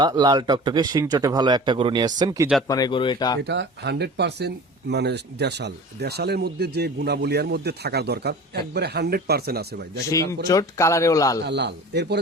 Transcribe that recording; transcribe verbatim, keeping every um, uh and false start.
লাল টকটকে শিং চটে ভালো একটা গরু নিয়ে আসছেন, কি জাত মানে গরু এটা? এটা হান্ড্রেড পার্সেন্ট মানে দেশাল, দেশালের মধ্যে যে গুণাবলিয়ার মধ্যে থাকার দরকার একবারে হান্ড্রেড পার্সেন্ট আছে ভাই। দেখেন শিং চট কালারেও লাল। লাল। এরপরে।